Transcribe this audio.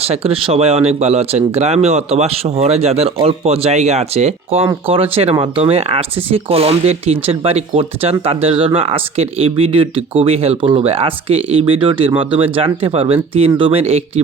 আশা করি সবাই অনেক ভালো আছেন। গ্রামে অথবা শহরে যাদের অল্প জায়গা আছে, কম খরচের মাধ্যমে আরসিসি কলম দিয়ে টিনশেড বাড়ি করতে চান, তাদের জন্য আজকের এই ভিডিওটি খুবই হেল্পফুল হবে। আজকে এই ভিডিওটির মাধ্যমে জানতে পারবেন 3 রুমের একটি